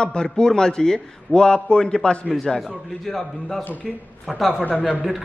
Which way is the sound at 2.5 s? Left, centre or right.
Centre.